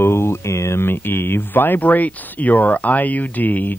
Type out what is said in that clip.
Vibrates your IUD.